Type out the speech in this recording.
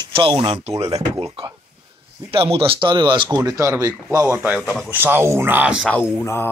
Saunan tulille, kuulkaa. Mitä muuta stadilaiskundi tarvii lauantai-iltana kuin saunaa, saunaa.